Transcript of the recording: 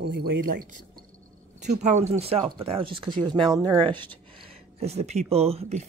Only weighed like 2 pounds himself, but that was just because he was malnourished. Because the people